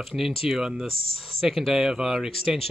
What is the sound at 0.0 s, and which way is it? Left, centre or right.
Speech, centre.